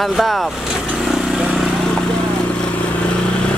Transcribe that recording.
Mantap.